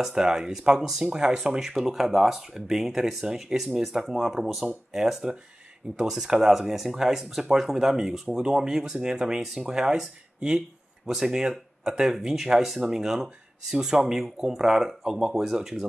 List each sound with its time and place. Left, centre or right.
0.1 s speech: centre